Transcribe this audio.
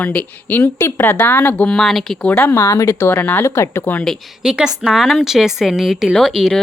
ఇంటి ప్రధాన గుమ్మానికి కూడా మామిడి తోరణాలు కట్టుకోండి. ఇక స్నానం చేసే నీటిలో.